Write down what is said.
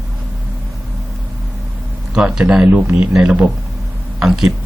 ก็จะได้รูปนี้ในระบบ อังกฤษ